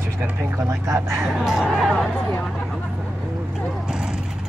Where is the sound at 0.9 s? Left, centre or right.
Right.